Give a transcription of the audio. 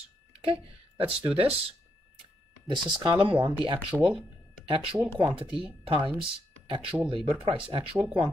Okay, let's do this. This is column one, the actual quantity times actual labor price. Actual quantity.